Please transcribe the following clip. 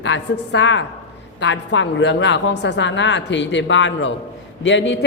การศึกษาการฟังเรื่องราวของศาสนาที่บ้านเราเดี๋ยวนี้